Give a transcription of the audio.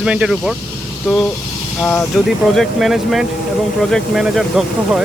ম্যানেজমেন্টের উপর। তো যদি প্রজেক্ট ম্যানেজমেন্ট এবং প্রজেক্ট ম্যানেজার দক্ষ হয়।